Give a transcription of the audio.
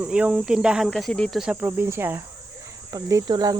Yung tindahan kasi dito sa probinsya, pag dito lang.